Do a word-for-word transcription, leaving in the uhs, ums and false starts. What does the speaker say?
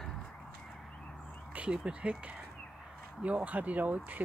Klippet hæk. I år har de dog ikke klippet.